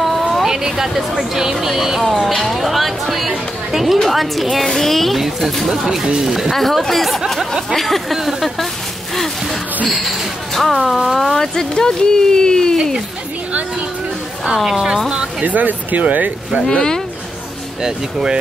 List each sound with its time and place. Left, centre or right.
0.0 s vehicle: centre
0.7 s speech: centre
6.1 s speech: centre
6.5 s speech: centre
9.8 s speech: centre
14.6 s speech: centre
15.4 s speech: right
16.6 s speech: centre
17.8 s speech: centre